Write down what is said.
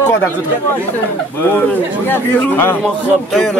Coada cât?